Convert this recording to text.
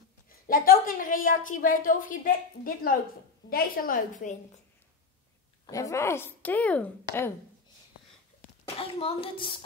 Laat ook in de reactie weten of je deze leuk vindt. Even stil. Oh. Kijk man, dit is